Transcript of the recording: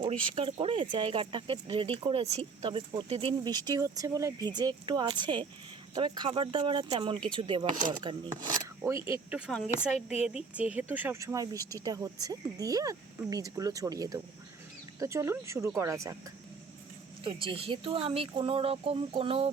পরিষ্কার করে জায়গাটাকে রেডি করেছি, তবে প্রতিদিন বৃষ্টি হচ্ছে বলে ভিজে একটু আছে, তবে খাবার দাবার আর তেমন কিছু দেওয়ার দরকার নেই। ওই একটু ফাঙ্গিসাইড দিয়ে দিই, যেহেতু সবসময় বৃষ্টিটা হচ্ছে, দিয়ে বীজগুলো ছড়িয়ে দেবো। তো চলুন শুরু করা যাক। তো যেহেতু আমি কোনো রকম কোনো